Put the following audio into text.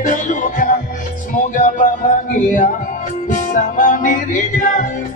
Terluka. Semoga bahagia bersama dirinya.